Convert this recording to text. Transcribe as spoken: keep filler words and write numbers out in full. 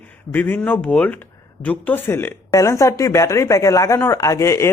বিভিন্ন ভোল্ট যুক্ত সেলে। ব্যালেন্সারটি ব্যাটারি প্যাকে লাগানোর আগে এর।